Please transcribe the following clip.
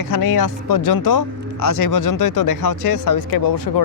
এখানেই আজ এই পর্যন্তই। তো দেখা হচ্ছে, সাবস্ক্রাইব অবশ্যই করে।